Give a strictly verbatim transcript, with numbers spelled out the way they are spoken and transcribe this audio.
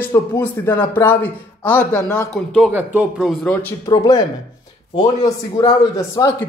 Nešto pusti da napravi, a da nakon toga to prouzroči probleme. Oni osiguravaju da svaki